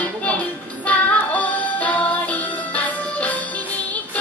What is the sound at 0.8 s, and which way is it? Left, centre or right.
Music, left.